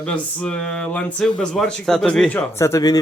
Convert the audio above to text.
Без ланців, без варчиків, без нічого. Це тобі не.